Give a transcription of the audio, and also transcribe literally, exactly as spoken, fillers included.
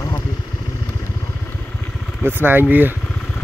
មើលស្នែងវា។